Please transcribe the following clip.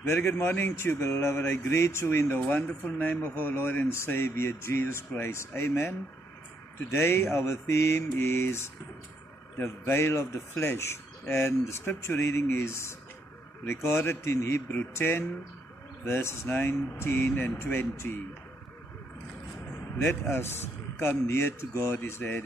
Very good morning to you, beloved. I greet you in the wonderful name of our Lord and Savior, Jesus Christ. Amen. Today our theme is the veil of the flesh, and the scripture reading is recorded in Hebrew 10, verses 19 and 20. Let us come near to God, is the